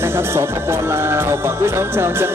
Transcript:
นะครับสปปลาวฝากพี่น้องชาวจัง